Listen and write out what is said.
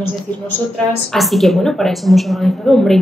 Decir nosotras. Así que bueno, para eso hemos organizado un.